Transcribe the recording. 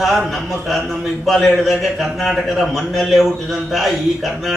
ನಮ್ಮ ಇಕ್ಬಾಲ್ ಹೇಳಿದಾಗೆ ಕರ್ನಾಟಕದ ಮಣ್ಣಲ್ಲೇ ಹುಟ್ಟಿದಂತಹ ಈ ಕರ್ನಾಟಕ.